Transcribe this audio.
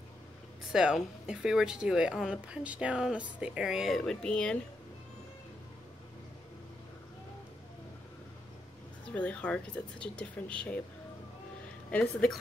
So if we were to do it on the punchdown, this is the area it would be in. This is really hard because it's such a different shape. And this is the